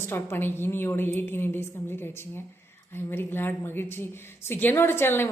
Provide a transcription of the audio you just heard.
Start பண்ணி இனியோட 89 days complete ஆயிடுச்சுங்க. I am very glad, மகிழ்ச்சி. ஸோ என்னோட சேனலை.